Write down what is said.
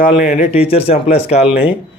Colony అండి, teachers employees colony.